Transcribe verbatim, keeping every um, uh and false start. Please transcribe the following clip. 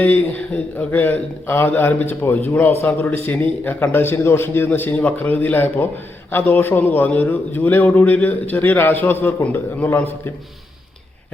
ഒക്കെ ആരംഭിച്ചപ്പോൾ ജൂൺ അവസാനത്തോടുകൂടി ശനി, കണ്ടശനി ദോഷം ചെയ്യുന്ന ശനി വക്രഗതിയിലായപ്പോൾ ആ ദോഷം ഒന്ന് കുറഞ്ഞു. ഒരു ജൂലൈയോടുകൂടി ഒരു ചെറിയൊരു ആശ്വാസം ഇവർക്കുണ്ട് എന്നുള്ളതാണ് സത്യം.